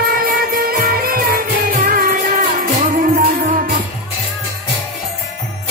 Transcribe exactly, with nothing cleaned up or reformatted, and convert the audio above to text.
Govinda Gopala.